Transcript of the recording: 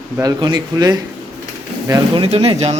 Balcony খুলে, balcony তো নেই, জানলা।